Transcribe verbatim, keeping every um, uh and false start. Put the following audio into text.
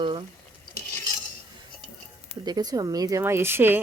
তো দেখেছো, মেয়ে জামাই এসে।